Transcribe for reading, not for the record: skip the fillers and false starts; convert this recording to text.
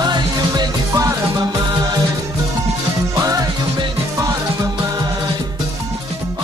Oi, um bem de fora, mamãe. Oi, um bem de fora, mamãe.